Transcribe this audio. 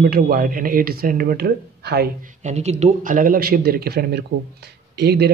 Wide and 8 centimetre high, यानी कि दो अलग अलग शेप दे रखे फ्रेंड मेरे को। एक दे।